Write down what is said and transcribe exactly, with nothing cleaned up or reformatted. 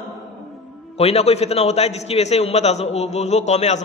कोई ना कोई फितना होता है जिसकी वजह से उम्मत वो, वो कौमें।